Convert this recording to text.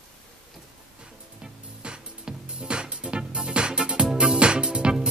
(no speech)